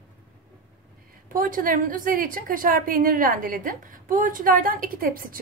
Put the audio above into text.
Poğaçalarımın üzeri için kaşar peyniri rendeledim. Bu ölçülerden 2 tepsi çıktı.